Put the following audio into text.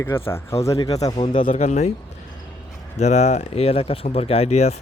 ক্রেতা, খাউজানি ক্রেতা ফোন দেওয়া দরকার নাই। যারা এই এলাকা সম্পর্কে আইডিয়া আছে।